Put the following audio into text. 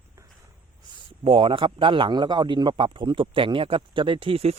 บ่อนะครับ ด้านหลังแล้วก็เอาดินมาปรับถมตกแต่งเนี่ยก็จะได้ที่